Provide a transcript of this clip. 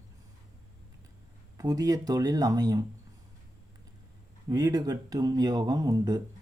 புதிய தொழில் அமையும். வீடு கட்டும் யோகம் உண்டு.